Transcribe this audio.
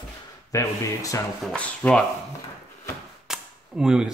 That would be external force. Right. We can